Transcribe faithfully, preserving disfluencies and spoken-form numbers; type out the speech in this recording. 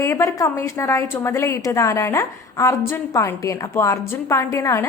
Labour കമ്മീഷണറായി ചുമതലയേറ്റത് ആരാണ്? അർജുൻ പാണ്ഡ്യൻ. അപ്പോൾ അർജുൻ പാണ്ഡ്യനാണ്.